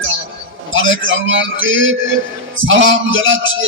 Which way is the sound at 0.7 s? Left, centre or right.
Right.